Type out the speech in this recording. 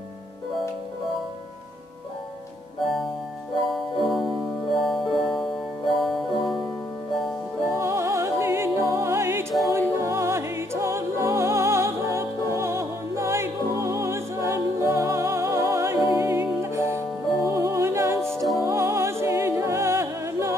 Lovely night, O night of love, upon thy bosom lying, moon and stars in heaven.